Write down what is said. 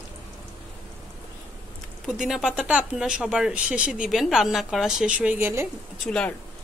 পুদিনা পাতাটা আপনারা সবার শেষে দিবেন, রান্না করা শেষ হয়ে গেলে চুলার।